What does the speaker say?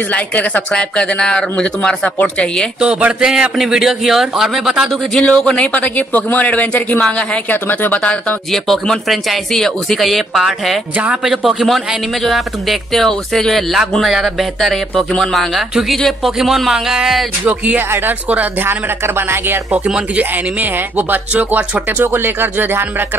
Like करके subscribe कर देना और मुझे तुम्हारा सपोर्ट चाहिए। तो बढ़ते हैं अपनी वीडियो की ओर। और मैं बता दूं कि जिन लोगों को नहीं पता कि पोकेमोन एडवेंचर की मांगा है क्या, तो मैं तुम्हें बता देता हूँ, ये पोकेमोन फ्रेंचाइजी है उसी का ये पार्ट है, जहाँ पे जो पोकेमोन एनिमे जो यहाँ पे तुम देखते हो उससे जो है लाख गुना ज्यादा बेहतर है ये पोकेमोन मांगा, क्योंकि जो ये पोकेमोन मांगा है जो कि ये एडल्ट को ध्यान में रखकर बनाया गया है। पोकेमोन की जो एनिमे है वो बच्चों को और छोटे बच्चों को लेकर जो है ध्यान में रखकर।